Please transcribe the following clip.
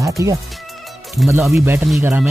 ठीक है, मतलब अभी बेट नहीं करा मैं।